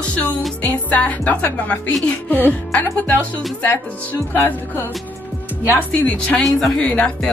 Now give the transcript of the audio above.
Shoes inside. Don't talk about my feet. I done put those shoes inside the shoe closet because y'all see the chains on here and I feel